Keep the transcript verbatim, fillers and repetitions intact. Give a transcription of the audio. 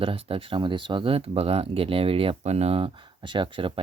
हस्ताक्षरामध्ये स्वागत. बघा, गेल्या वेळी आपण अशा अक्षरं.